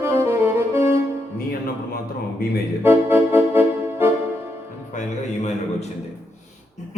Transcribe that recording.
నీ అన్నప్పుడు మాత్రం బి మేజర్, ఫైనల్గా ఈ మైనర్కి వచ్చింది.